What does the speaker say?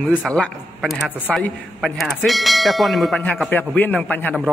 ងឺសន្លាក់ បញ្ហាសរសៃ បញ្ហាអាស៊ីត ពាក់ព័ន្ធជាមួយបញ្ហាកាពះពោះវៀន និងបញ្ហាតម្រ។